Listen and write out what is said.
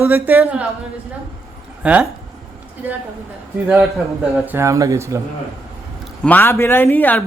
দেখতে? হ্যাঁ, ত্রিধারার ঠাকুর দেখাচ্ছে। হ্যাঁ, আমরা গেছিলাম। মা বেরায়নি আর।